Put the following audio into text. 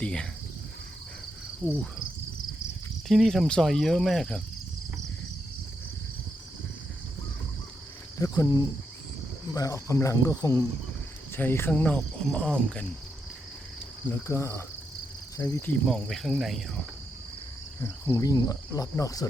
ตี อู้ ที่นี่ทำซอยเยอะมากครับ ถ้าคน มาออกกำลังก็คง ใช้ข้างนอกอ้อมๆกัน แล้วก็ ใช้วิธีมองไปข้างในเอา คงวิ่งรอบนอกสวน